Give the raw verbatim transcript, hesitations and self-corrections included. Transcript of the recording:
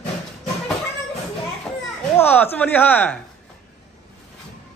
我们穿那个鞋子。哇，这么厉害！